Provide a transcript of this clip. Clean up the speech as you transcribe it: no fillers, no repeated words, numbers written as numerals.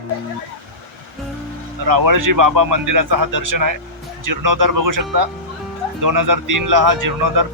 रावळजी बाबा मंदिराचा हा दर्शन आहे. जीर्णोद्धार बघू शकता, 2003ला हा जीर्णोद्धार.